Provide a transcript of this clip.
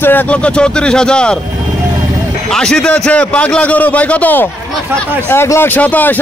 1,34,000। আসিতেছে পাগলা গরু ভাই, কত? 1,27,000।